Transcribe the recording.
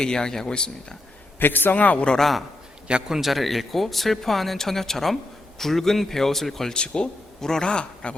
이야기하고 있습니다. 백성아 울어라. 약혼자를 잃고 슬퍼하는 처녀처럼 굵은 베옷을 걸치고 울어라 라고.